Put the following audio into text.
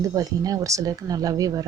பார்த்திங்கன்னா ஒரு சிலருக்கு நல்லாவே வராது.